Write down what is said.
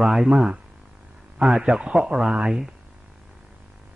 ร้ายมาก อาจจะเคราะห์ร้าย